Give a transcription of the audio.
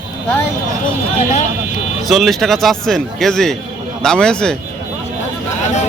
40 টাকা চাচ্ছেন কেজি, দাম হয়েছে?